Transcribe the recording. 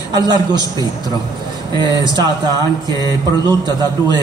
A largo spettro. È stata anche prodotta da due